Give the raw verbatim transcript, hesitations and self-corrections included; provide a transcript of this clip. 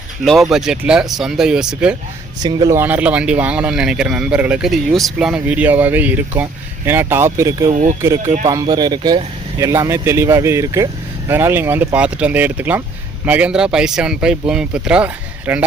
Low பட்ஜெட்டில் சொந்த யூஸுக்கு single ஓனரில் வண்டி வாங்கணும்னு நினைக்கிற நண்பர்களுக்கு இது யூஸ்ஃபுல்லான வீடியோவாகவே இருக்கும். ஏன்னா டாப் இருக்குது, ஊக்கு இருக்குது, பம்பர் இருக்குது, எல்லாமே தெளிவாகவே இருக்குது. அதனால் நீங்கள் வந்து பார்த்துட்டு வந்தே எடுத்துக்கலாம். Mahindra five seven five Bhoomiputra ரெண்டாயிரத்தி.